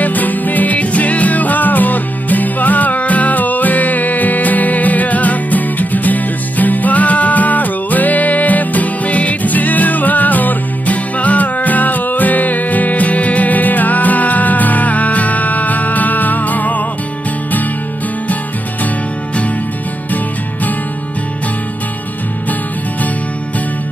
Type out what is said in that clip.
For me to hold, too far away. It's too far away for me to hold, too far away.